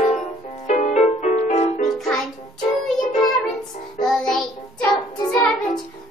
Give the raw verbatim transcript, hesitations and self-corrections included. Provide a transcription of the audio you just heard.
Be kind to your parents, though they don't deserve it.